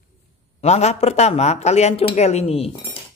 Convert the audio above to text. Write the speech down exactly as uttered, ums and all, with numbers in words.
Langkah pertama, kalian cungkel ini.